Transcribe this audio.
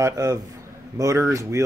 Of motors, wheels.